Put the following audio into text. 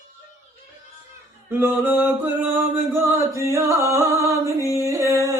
Lolo kuro min got ya minî.